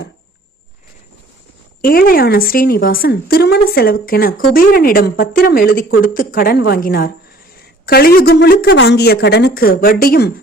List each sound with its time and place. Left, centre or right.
1.8 s a woman's voice: left